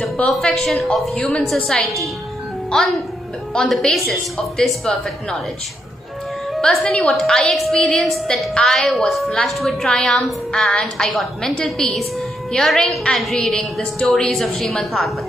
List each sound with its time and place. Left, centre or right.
0.0 s a woman's voice: centre
1.1 s a woman's voice: centre
1.5 s a woman's voice: centre
3.9 s a woman's voice: centre
6.6 s a woman's voice: centre
9.8 s a woman's voice: centre